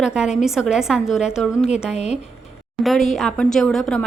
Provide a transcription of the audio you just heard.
प्रकारे मी सगळ्या सांजोऱ्या तळून घेत आहे. मंडळी, आपण जेवढं प्रमाण.